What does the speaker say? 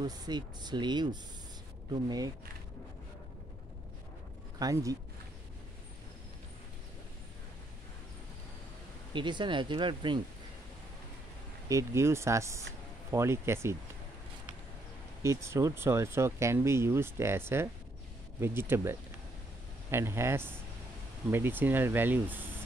Use its leaves to make kanji. It is a natural drink. It gives us folic acid. Its roots also can be used as a vegetable and has medicinal values.